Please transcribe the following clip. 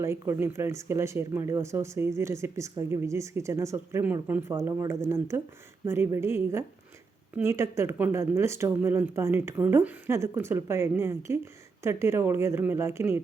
Like ಕೊಡಿ, ನಿಮ್ಮ ಫ್ರೆಂಡ್ಸ್ಗೆಲ್ಲ ಶೇರ್ ಮಾಡಿ. ಹೊಸ ಹೊಸ ಈಸಿ ರೆಸಿಪೀಸ್ಗಾಗಿ ವಿಜೀಸ್ ಕಿಚನ್ನ ಸಬ್ಸ್ಕ್ರೈಬ್ ಮಾಡ್ಕೊಂಡು ಫಾಲೋ ಮಾಡೋದನ್ನಂತೂ ಮರಿಬೇಡಿ. ಈಗ ನೀಟಾಗಿ ತಟ್ಕೊಂಡಾದ್ಮೇಲೆ ಸ್ಟವ್ ಮೇಲೆ ಒಂದು ಪಾನ್ ಇಟ್ಕೊಂಡು ಅದಕ್ಕೊಂದು ಸ್ವಲ್ಪ ಎಣ್ಣೆ ಹಾಕಿ, ತಟ್ಟಿರೋ ಹೋಳಿಗೆ ಅದ್ರ ಮೇಲೆ ಹಾಕಿ.